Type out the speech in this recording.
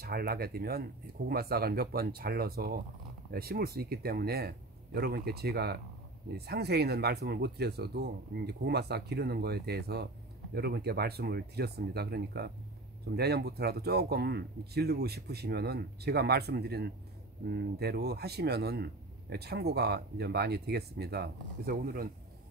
잘 나게 되면 고구마 싹을 몇 번 잘라서 심을 수 있기 때문에 여러분께 제가 상세히는 말씀을 못 드렸어도 이제 고구마 싹 기르는 거에 대해서 여러분께 말씀을 드렸습니다. 그러니까 좀 내년부터라도 조금 기르고 싶으시면은 제가 말씀드린 대로 하시면은 참고가 이제 많이 되겠습니다. 그래서 오늘은